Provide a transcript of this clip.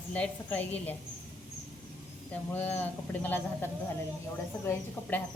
Light सकाळी गेल्या, त्यामुळं कपडे मला आज हाताने धुवायला लागले. मी एवढ्या सगळ्यांचे कपडे हातात.